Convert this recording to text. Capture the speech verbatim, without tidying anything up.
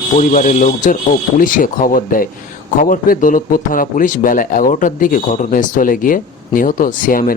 পরিবারের লোকজন ও পুলিশকে খবর দেয়। খবর পেয়ে দৌলতপুর থানা পুলিশ বেলা এগারোটার দিকে ঘটনাস্থলে গিয়ে নিহত সিয়ামের।